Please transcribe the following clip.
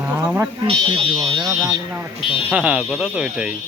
আমরা কি দেবো, আমরা কি পাবো? হ্যাঁ, কথা তো এটাই।